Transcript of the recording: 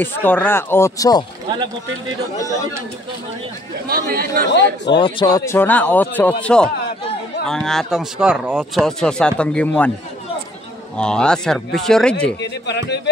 Score na 8. 8-8 na, 8-8. Ang atong score, 8-8 sa atong game 1. Oh, serbisyo Reggie.